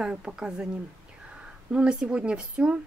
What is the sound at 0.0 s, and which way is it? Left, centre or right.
Speech, centre.